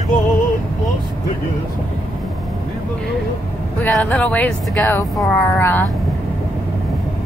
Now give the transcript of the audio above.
Viva Las Vegas. Viva. We got a little ways to go for our